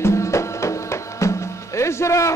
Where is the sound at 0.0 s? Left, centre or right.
Left.